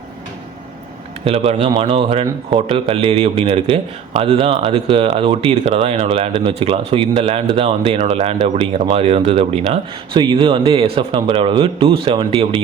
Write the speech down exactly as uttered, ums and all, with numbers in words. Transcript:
இதில் பாருங்கள், மனோகரன் ஹோட்டல் கல்லேரி அப்படின்னு இருக்குது. அதுதான் அதுக்கு அதை ஒட்டி இருக்கிறதா என்னோடய லேண்டுன்னு வச்சுக்கலாம். ஸோ இந்த லேண்டு தான் வந்து என்னோடய லேண்டு அப்படிங்கிற மாதிரி இருந்தது அப்படின்னா, ஸோ இது வந்து எஸ்எஃப் நம்பர் எவ்வளவு? டூ செவன்ட்டி அப்படிங்கிற.